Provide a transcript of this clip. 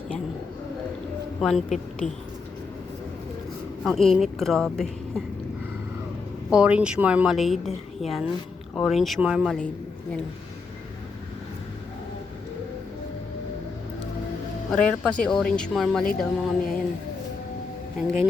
Yan. 150. Ang init, grabe. Orange marmalade. Yan. Orange marmalade. Yan. Rare pa si orange marmalade, oh, mga mi. Ayan. Yan, ganyan.